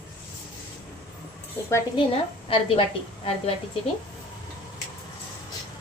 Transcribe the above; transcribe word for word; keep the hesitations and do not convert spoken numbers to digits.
एक वाटीले ना अर्धी वाटी, अर्धी वाटीचे मी.